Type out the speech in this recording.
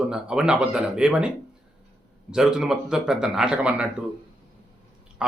అవన్నీ అబద్ధాలు. ఏమని జరుగుతుంది మొత్తం పెద్ద నాటకం అన్నట్టు.